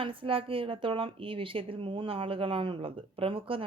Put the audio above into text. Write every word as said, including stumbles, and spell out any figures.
മനസ്സിലാക്കിയിടത്തോളം ഈ വിഷയത്തിൽ മൂന്നാളുകളാണുള്ളത്. പ്രമുഖ.